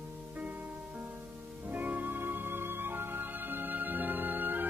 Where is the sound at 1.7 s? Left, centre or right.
Right.